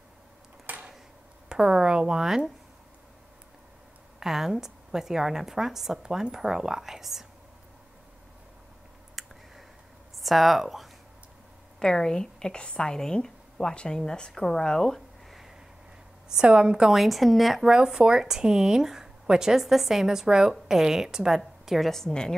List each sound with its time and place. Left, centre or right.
0.7 s a sound: right
1.6 s a woman's voice: centre
4.2 s a woman's voice: centre
9.2 s a sound: centre
10.2 s a woman's voice: centre
11.8 s a woman's voice: centre
16.3 s a woman's voice: centre
16.9 s a woman's voice: centre
17.6 s a woman's voice: centre
21.6 s a woman's voice: centre